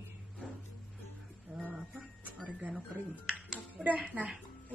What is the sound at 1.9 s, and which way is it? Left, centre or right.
Speech, right.